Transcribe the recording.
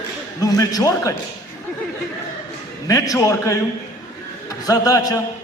Ну, не чоркать? Не чоркаю. Задача.